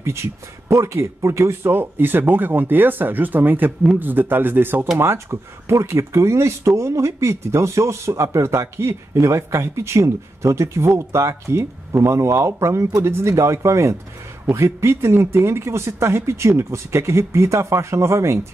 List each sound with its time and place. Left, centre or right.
0.0 s speech: right
4.9 s speech: right